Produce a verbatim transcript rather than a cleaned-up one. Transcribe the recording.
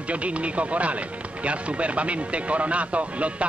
Ginnico corale, che ha superbamente coronato l'ottavo.